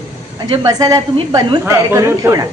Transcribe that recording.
म्हणजे मसाला तुम्ही बनवून तयार करून ठेवणार.